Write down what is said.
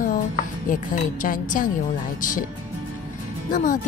哦，也可以沾酱油来吃。那么。